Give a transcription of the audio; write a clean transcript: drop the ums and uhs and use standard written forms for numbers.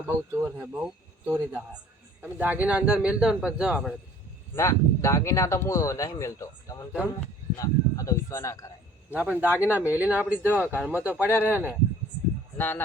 બહુ ચોર છે, બહુ ચોરી જાય. તમે દાગીના અંદર મેલ દો ને પછી જાઓ આપણે. ના, દાગીના તો હું નહીં મેલતો તમને કહું. ના, આ તો વિશ્વાસ ના કરાય. ના, પણ દાગીના મેલીને આપણી જો ઘરમાં તો પડ્યા રહે ને. ના ના.